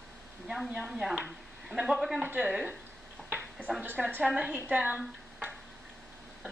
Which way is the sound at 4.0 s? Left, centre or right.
Centre.